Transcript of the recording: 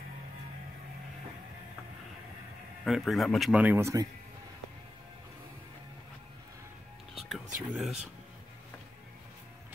I didn't bring that much money with me. Just go through this.